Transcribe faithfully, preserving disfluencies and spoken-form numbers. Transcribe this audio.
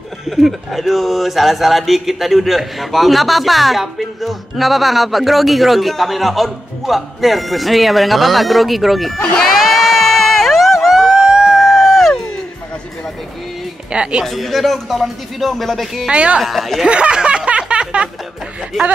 Aduh, salah-salah dikit tadi udah. Nggak apa-apa. Siapin tuh. Nggak apa-apa, nggak apa-apa. Grogi, grogi. Kamera on, gua nervous. Iya, bener, nggak apa-apa, grogi, grogi. Yeay. Terima kasih Bella Baking. Ya, masuk juga dong ke Taulany T V dong, Bella Baking. Ayo. Ya, ya. Benar, benar, benar. Apa?